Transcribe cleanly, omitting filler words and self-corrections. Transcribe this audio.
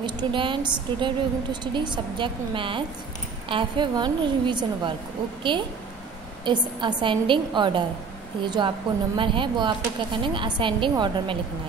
Students, today we are going to study subject math FA1 revision work. Okay, इस ascending order, ये जो आपको number है वो आपको क्या करना है, असेंडिंग ऑर्डर में लिखना है।